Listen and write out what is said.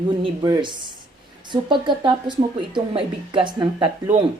Universe. So pagkatapos mo po itong maibigkas ng tatlong